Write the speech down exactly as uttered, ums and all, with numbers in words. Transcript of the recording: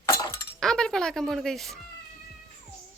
ആമ്പൽ കൊളാക്കാൻ പോണു ഗൈസ്.